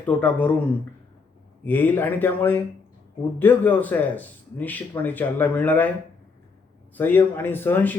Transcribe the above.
तोटा भरून येईल आणि त्यामुळे उद्योग व्यवसायास निश्चितपणे चालना मिळणार आहे. संयम आणि सहनशील.